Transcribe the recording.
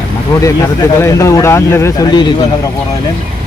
மக்களுடைய கருத்துக்களை எங்களை கூட சில பேர் சொல்லி போகிறதுல.